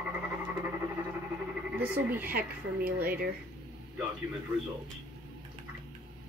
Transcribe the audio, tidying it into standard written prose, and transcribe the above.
This will be heck for me later. Document results.